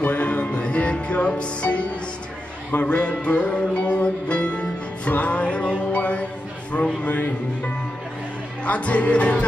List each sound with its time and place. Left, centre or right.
0.0 s music: left
7.0 s a man's voice: left
8.6 s music: left